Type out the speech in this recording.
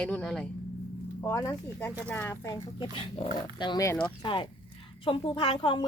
นู่นอะไร อ๋ออันนั้นสีกาญจนาแฟนเขาเก็บ อ๋อตั้งแม่เนาะ ใช่ ชมพูพานคลองเมือง